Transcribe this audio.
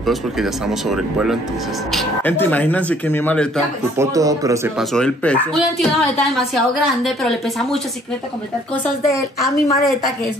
Porque ya estamos sobre el vuelo, entonces. Gente, imagínense que mi maleta ocupó todo, pero se pasó el peso. Julián tiene una maleta demasiado grande, pero le pesa mucho, así que le toca meter cosas de él a mi maleta, que es